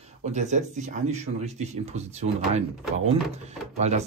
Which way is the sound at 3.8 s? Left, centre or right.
Centre.